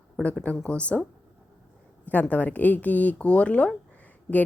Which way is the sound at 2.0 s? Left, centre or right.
Left.